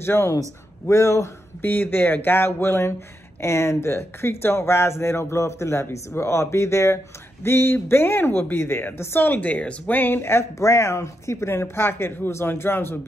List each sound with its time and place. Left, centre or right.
0.0 s speech: left
1.6 s a woman's voice: left